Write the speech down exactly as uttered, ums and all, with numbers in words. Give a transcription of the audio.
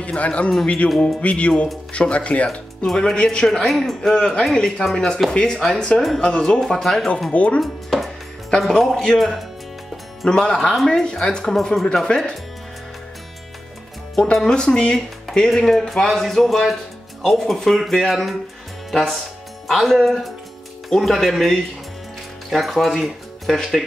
In einem anderen Video, Video schon erklärt. So, wenn wir die jetzt schön ein, äh, reingelegt haben in das Gefäß einzeln, also so verteilt auf dem Boden, dann braucht ihr normale H-Milch, eins Komma fünf Liter Fett, und dann müssen die Heringe quasi so weit aufgefüllt werden, dass alle unter der Milch ja quasi versteckt.